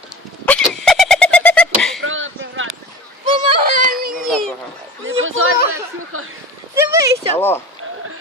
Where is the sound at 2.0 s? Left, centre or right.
Right.